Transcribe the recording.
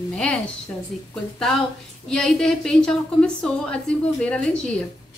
Mechas e coisa e tal. E aí, de repente, ela começou a desenvolver alergia.